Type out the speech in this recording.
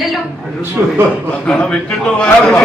കട വിറ്റിട്ട് പോയാ.